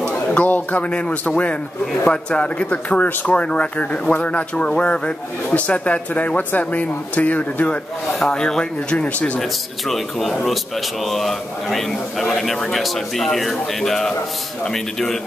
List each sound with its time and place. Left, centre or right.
0.3 s a man's voice: left
8.2 s speech: centre
9.4 s a man's voice: centre